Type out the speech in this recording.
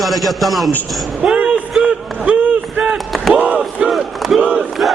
Harekattan almıştır. Bozkurt Nusret! Bozkurt Nusret!